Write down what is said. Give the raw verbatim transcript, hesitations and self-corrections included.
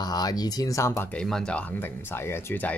嚇，二千三百幾蚊就肯定唔使嘅，豬仔。